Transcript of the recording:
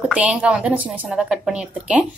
தேங்காய் வந்து நான் சின்ன சின்னதாக கட் பண்ணி எடுத்திருக்கேன்.